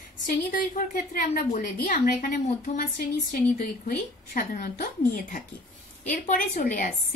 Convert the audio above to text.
শ্রেণী দৈর্ঘ্যের ক্ষেত্রে আমরা বলে দিই, আমরা এখানে মধ্যমা শ্রেণী শ্রেণী দৈর্ঘ্যই সাধারণত নিয়ে থাকি। এরপরে চলে আসছি।